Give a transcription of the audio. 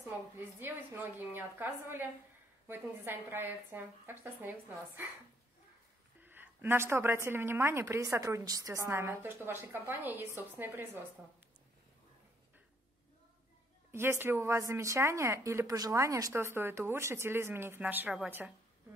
Смогут ли сделать, многие мне отказывали в этом дизайн-проекте, так что остановилась на вас. На что обратили внимание при сотрудничестве с нами? То, что в вашей компании есть собственное производство. Есть ли у вас замечания или пожелания, что стоит улучшить или изменить в нашей работе?